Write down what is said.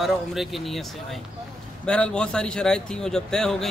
उम्रे की नीयत से आएँ। बहरहाल बहुत सारी शराइत थी, वो जब तय हो गई।